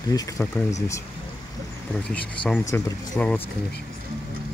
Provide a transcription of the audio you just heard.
Речка такая здесь, практически в самом центре Кисловодска.